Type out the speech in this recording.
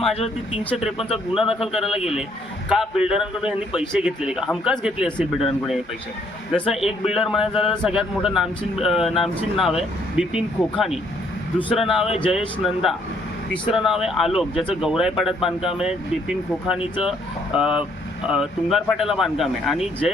माझ्यावरती 353चा गुन्हा दाखल करायला गेले का? बिल्डरांकडून यांनी पैसे घेतलेले का? हमखास घेतले असतील बिल्डरांकडून हे पैसे. जसं एक बिल्डर म्हणायचं झालं तर सगळ्यात मोठं नामचीन नाव आहे बिपिन खोखानी, दुसरं नाव आहे जयेश नंदा, तिसरं नाव आहे आलोक, ज्याचं गौराईपाड्यात बांधकाम आहे, बिपिन खोखानीचं तुंगारफाट्याला बांधकाम आहे आणि जय.